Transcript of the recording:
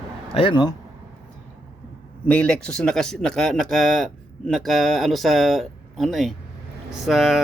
Ayan oh. May Lexus na naka ano sa ano eh sa.